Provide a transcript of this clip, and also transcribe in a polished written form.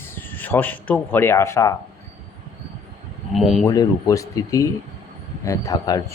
ষষ্ঠ ঘরে আসা মঙ্গলের উপস্থিতি থাকার।